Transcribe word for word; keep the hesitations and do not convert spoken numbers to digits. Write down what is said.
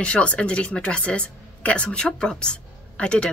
Shorts underneath my dresses, get some chub rubs. I didn't.